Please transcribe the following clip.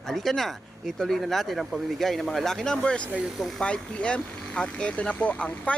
Halika na, ituloy na natin ang pamimigay ng mga lucky numbers ngayon pong 5 p.m. At ito na po ang 5